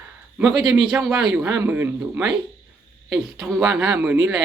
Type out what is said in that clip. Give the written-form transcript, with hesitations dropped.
มันก็จะมีช่องว่างอยู่50,000ถูกไหม ไอ้ช่องว่าง50,000นี้แหละ